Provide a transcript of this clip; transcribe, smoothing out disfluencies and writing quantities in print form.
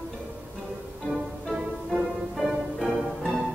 (no speech)